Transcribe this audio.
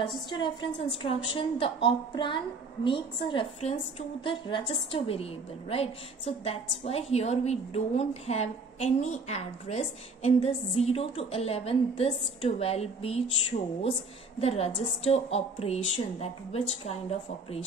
Register reference instruction, the operand makes a reference to the register variable, right? So that's why here we don't have any address. In the 0 to 11, this 12 bit shows the register operation, that which kind of operation.